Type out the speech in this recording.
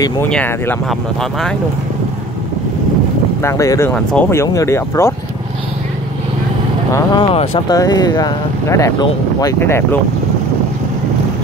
Mua nhà thì làm hầm là thoải mái luôn. Đang đi ở đường thành phố mà giống như đi off-road. Đó, sắp tới cái đẹp luôn, quay cái đẹp luôn.